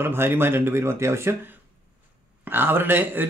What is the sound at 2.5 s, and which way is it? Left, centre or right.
Speech, right.